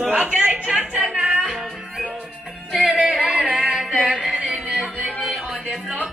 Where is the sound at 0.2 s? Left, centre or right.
Right.